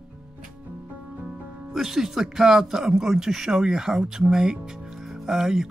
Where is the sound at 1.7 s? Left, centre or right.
Centre.